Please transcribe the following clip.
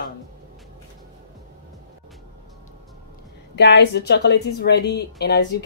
Guys, the chocolate is ready, and as you